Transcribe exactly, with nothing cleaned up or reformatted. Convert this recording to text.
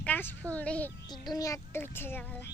काश फूল দেখে কি দুনিয়াতে উঠে যাবালা।